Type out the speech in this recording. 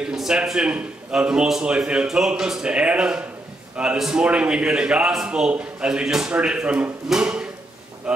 Conception of the Most Holy Theotokos to Anna. This morning we hear the Gospel as we just heard it from Luke.